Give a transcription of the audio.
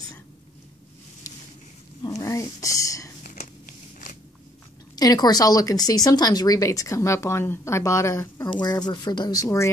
All right. And of course, I'll look and see. Sometimes rebates come up on Ibotta or wherever for those L'Oreal.